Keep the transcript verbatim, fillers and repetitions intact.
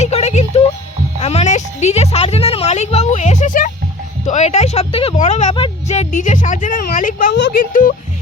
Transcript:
করে কিন্তু আহ, মানে ডিজে সার্জেনের মালিক বাবু এসেছে। তো এটাই সব থেকে বড় ব্যাপার যে ডিজে সার্জেনের মালিক বাবুও কিন্তু।